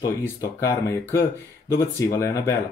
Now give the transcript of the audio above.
To isto, karma je k, dobacivala je Anabela.